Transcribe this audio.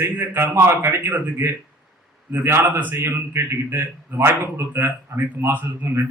செய்த கர்மாவை கழிக்கிறதுக்கு இந்த தியானத்தை செய்யணும்னு கேட்டுக்கிட்டு இந்த வாய்ப்பு கொடுத்த அனைத்து மாஸ்டருக்கும் நன்றி.